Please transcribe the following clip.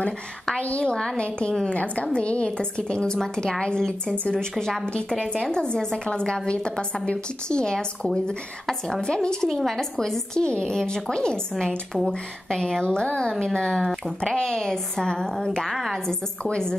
Aí lá, né, tem as gavetas que tem os materiais ali de centro cirúrgico. Eu já abri 300 vezes aquelas gavetas pra saber o que que é as coisas. Assim, obviamente que tem várias coisas que eu já conheço, né? Tipo, lâmina, compressa, gás, essas coisas.